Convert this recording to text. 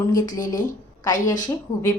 घेतलेले, काही असे उभे.